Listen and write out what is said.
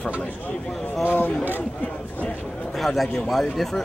Differently? How did I get wired different?